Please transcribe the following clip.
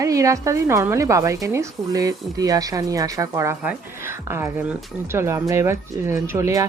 আর এই রাস্তা দিয়ে নর্মালি বাবাইকে নিয়ে স্কুলে দিয়ে আসা নিয়ে আসা করা হয়। আর চলো আমরা এবার চলে।